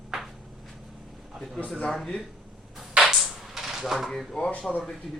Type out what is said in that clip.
Hit করছে জাহাঙ্গীর। জাহাঙ্গীর অসাধারণ একটি হিট।